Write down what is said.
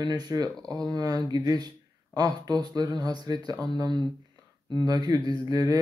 Dönüşü Olmayan Gidiş, Ah Dostların Hasreti anlamındaki dizeleri.